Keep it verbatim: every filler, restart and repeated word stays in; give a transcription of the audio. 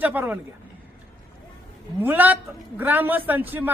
परवानग्या. मुळात ग्रामस्थांची.